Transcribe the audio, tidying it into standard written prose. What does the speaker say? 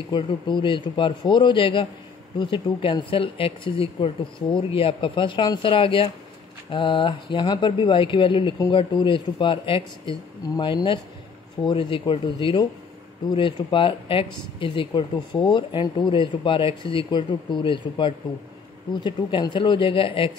Equal to 2 raise to power 4 हो जाएगा। 2 से 2 cancel, x is equal to 4, ये आपका फर्स्ट आंसर आ गया। यहाँ पर भी y की वैल्यू लिखूंगा, 2 raise to power x is minus 4 is equal to 0, 2 raise to power x is equal to 4 and 2 raise to power x is equal to 2 raise to power 2। 2 से 2 cancel हो जाएगा, x।